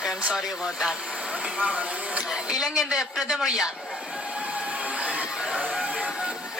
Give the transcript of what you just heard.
I'm sorry about that. இலங்கை பிரதமர் யார்?